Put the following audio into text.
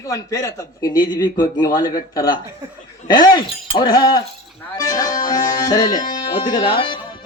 వాని పేరు ఎత్తద్దు. నీది బీకు ఇంక వాళ్ళు పెడతారా? ఏయ్ అవురా, సరేలే వద్దు కదా.